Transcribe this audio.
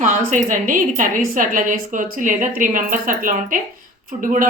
Small size అండి. ఇది curries అట్లా చేసుకోవచ్చు, లేదా 3 మెంబర్స్ అట్లా ఉంటే ఫుడ్ కూడా.